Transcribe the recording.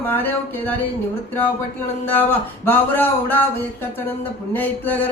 महादेव केदारी निवृत्तीराव पाटील नंदावा बाबुराव औडा वयक्काचा नंद पुण्य इथलं.